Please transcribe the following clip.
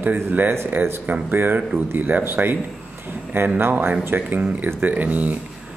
Is less as compared to the left side. And now I am checking is there any